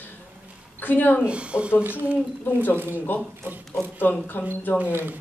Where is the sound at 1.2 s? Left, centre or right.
Right.